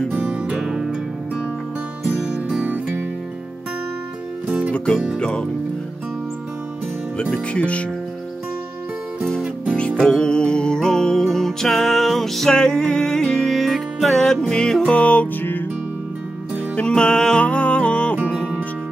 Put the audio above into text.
Wrong. Look up, darling, let me kiss you. Just for old time's sake, let me hold you in my arms.